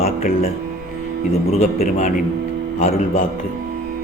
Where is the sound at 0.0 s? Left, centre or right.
Left.